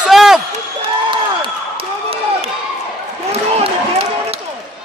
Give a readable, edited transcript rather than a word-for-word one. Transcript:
Serve!